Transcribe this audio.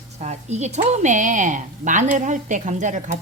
자, 이게 처음에 마늘 할 때 감자를 같이.